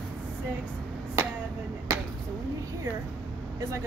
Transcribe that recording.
6, 7, 8. So when you're here, it's like